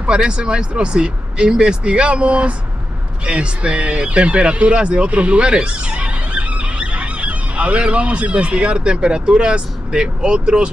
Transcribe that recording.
Parece, maestro, si investigamos temperaturas de otros lugares? A ver, vamos a investigar temperaturas de otros.